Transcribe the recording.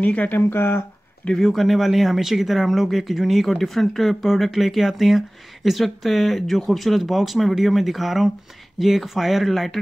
Unique item का review करने वाले हैं। हमेशा की तरह हम लोग एक यूनिक और डिफरेंट प्रोडक्ट लेके आते हैं। इस वक्त जो खूबसूरत बॉक्स में वीडियो में दिखा रहा हूँ, ये एक फायर लाइटर।